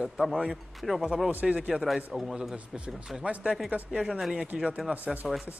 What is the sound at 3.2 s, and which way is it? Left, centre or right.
Speech, right.